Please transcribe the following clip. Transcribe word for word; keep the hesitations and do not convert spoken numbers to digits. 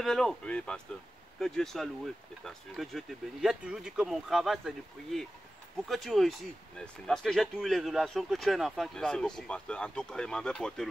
Vélo. Oui, pasteur. Que Dieu soit loué. Je t'assure. Que Dieu te bénisse. J'ai toujours dit que mon travail, c'est de prier pour que tu réussisses. Merci, parce que j'ai toujours eu les relations que tu es un enfant qui va réussir. Merci beaucoup, pasteur. En tout cas, il m'avait porté le